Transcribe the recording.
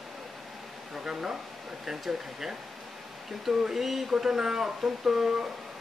Program no cancel khaikha. Kintu ei ghotona ottonto.